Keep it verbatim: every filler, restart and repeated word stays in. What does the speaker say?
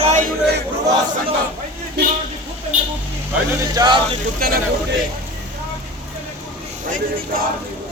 വൈദ്യുതി ചാർജ് കുത്തനെ കൂട്ടി. വൈദ്യുതി ചാർജ്.